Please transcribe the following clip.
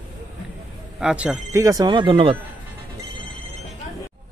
আচ্ছা ঠিক আছে মামা, ধন্যবাদ।